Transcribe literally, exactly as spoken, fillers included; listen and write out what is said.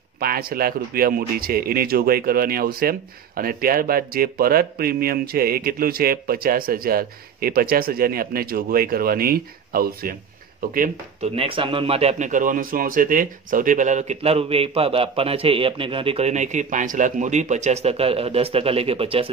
પાંચ લાખ રૂપિયા મૂડી છે, એની જોગવાઈ કરવાની આવશે. અને ત્યારબાદ જે પરત પ્રીમિયમ છે એ કેટલું છે? પચાસ હજાર. એ પચાસ હજારની આપણે જોગવાઈ કરવાની આવશે. ઓકે, તો નેક્સ્ટ આમનોંધ માટે આપણે કરવાનું શું આવશે? તે સૌથી પહેલાં તો કેટલા રૂપિયા આપવાના છે એ આપણે ગણતરી કરી નાખી. પાંચ લાખ મૂડી, પચાસ ટકા, દસ ટકા લેખે પચાસ.